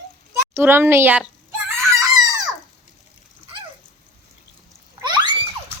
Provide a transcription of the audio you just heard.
તું રમ ને યાર.